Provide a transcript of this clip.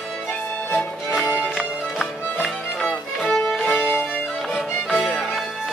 Yeah.